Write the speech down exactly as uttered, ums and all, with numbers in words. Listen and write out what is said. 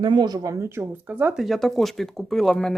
Не можу вам нічого сказати. Я також підкупила, в мене.